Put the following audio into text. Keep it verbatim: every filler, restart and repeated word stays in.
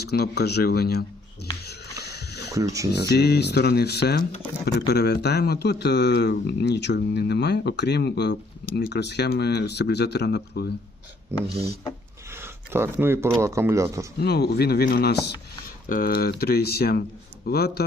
Кнопка живлення. Включення. З цієї сторони все. Пере- Перевертаємо. Тут е, нічого не- немає, окрім е, мікросхеми стабілізатора напруги. Угу. Так, ну і про акумулятор. Ну, він, він у нас е, три і сім ватт.